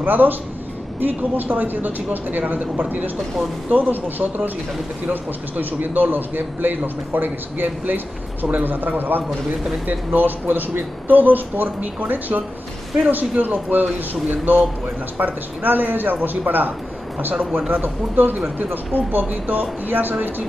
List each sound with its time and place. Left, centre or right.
0.0 s speech: right
3.7 s speech: right